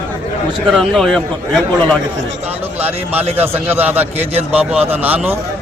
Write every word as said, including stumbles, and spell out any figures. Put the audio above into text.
ಮುಷ್ಕರವನ್ನು ಹಮ್ಮಿಕೊಳ್ಳಲಾಗುತ್ತಿದೆ. ತಾಲೂಕು ಲಾರಿ ಮಾಲೀಕ ಸಂಘದ ಆದ K G N Babu ಆದ ನಾನು.